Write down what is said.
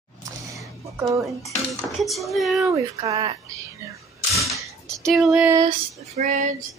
We'll go into the kitchen now. We've got, to-do list, the fridge.